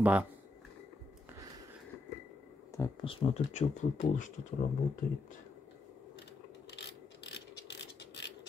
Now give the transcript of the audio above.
Так, посмотрю, теплый пол, что-то работает.